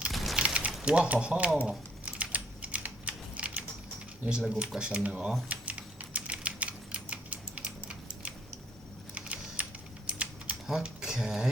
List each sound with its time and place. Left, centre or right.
0.3 s mechanisms: centre
0.9 s speech: centre
1.5 s typing: centre
4.3 s speech: centre
5.5 s typing: centre
10.7 s speech: centre